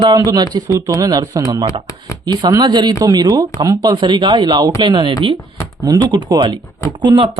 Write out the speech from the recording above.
దారంతో నడిచి సూత్తోనే నడుస్తుంది అనమాట. ఈ సన్న జరీతో మీరు కంపల్సరీగా ఇలా అవుట్లైన్ అనేది ముందు కుట్టుకోవాలి. కుట్టుకున్న